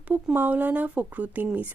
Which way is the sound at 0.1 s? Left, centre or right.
Right.